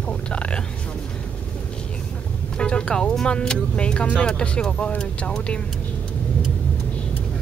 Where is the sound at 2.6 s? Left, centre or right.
Left.